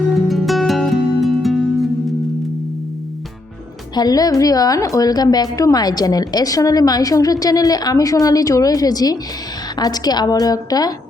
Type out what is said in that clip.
Hello everyone, welcome back to my channel S Sonali my সংসার চ্যানেলে আমি সোনালি চলে এসেছি আজকে আবারও একটা।